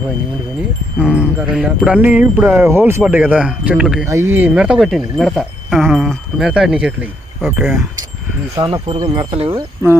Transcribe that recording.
ఉండిపోయి ఇంకా రెండు. ఇప్పుడు అన్నీ ఇప్పుడు హోల్స్ పడ్డాయి కదా చెట్లకి. అవి మిడత కొట్టింది, మిడత. మిడత ఆడిన చెట్లు అవి. ఓకే. ఈ సన్న పురుగు మిడతలేవు.